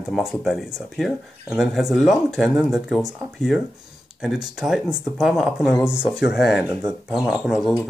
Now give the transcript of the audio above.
The muscle belly is up here, and then it has a long tendon that goes up here, and it tightens the palmar aponeurosis of your hand. And the palmar aponeurosis.